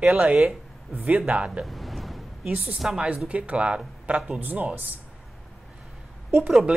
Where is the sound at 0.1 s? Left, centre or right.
Right.